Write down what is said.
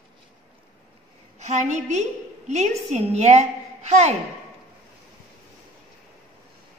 Honeybee lives in a hive.